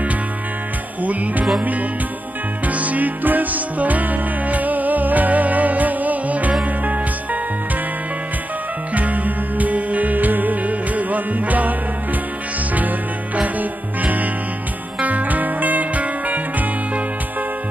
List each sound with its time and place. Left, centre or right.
1.0 s music: right
8.9 s music: right
13.4 s music: right